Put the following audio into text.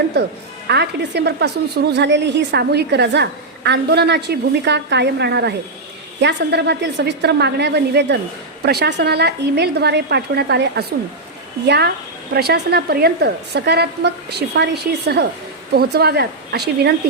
8 डिसेंबरपासून सुरू झालेली ही सामूहिक रजा आंदोलनाची भूमिका कायम राहणार आहे. या संदर्भातील सविस्तर मागण्या व निवेदन प्रशासनाला ईमेलद्वारे पाठवण्यात आले असून या प्रशासनापर्यंत सकारात्मक शिफारशीसह पोहोचवाव्यात अशी विनंती.